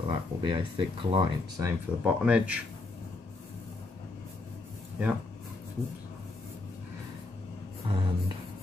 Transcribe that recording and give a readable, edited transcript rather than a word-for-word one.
So that will be a thick line. Same for the bottom edge. Yeah. Oops. And